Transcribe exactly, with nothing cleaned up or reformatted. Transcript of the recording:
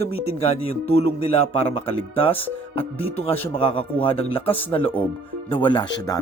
Gamitin nga niya yung tulong nila para makaligtas at dito nga siya makakakuha ng lakas na loob na wala siya dati.